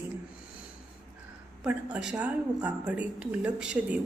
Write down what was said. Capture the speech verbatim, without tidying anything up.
पण अशा लोकांकडे तू लक्ष देऊ.